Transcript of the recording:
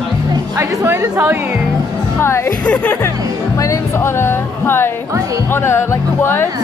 I just wanted to tell you, hi. My name's Honor. Hi. Honor, like the word.